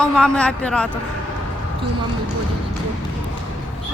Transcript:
У мамы оператор. Ты у мамы Бодя дебил.